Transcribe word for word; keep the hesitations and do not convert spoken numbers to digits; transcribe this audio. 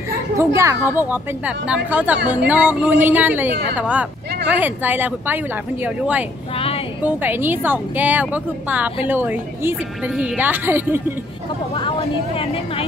ทุกอย่างเขาบอกว่าเป็นแบบนำเข้าจากเมืองนอกนู่นนี่นั่นอะไรอย่างเงี้ยแต่ว่าก็เห็นใจแล้วคุณป้าอยู่ร้านคนเดียวด้วย ใช่ กูกับไอ้นี่สองแก้วก็คือปาไปเลย ยี่สิบ นาทีได้ เขาบอกว่าเอาอันนี้แทนได้ไหม